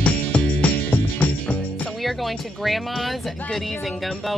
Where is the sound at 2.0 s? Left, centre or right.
Centre.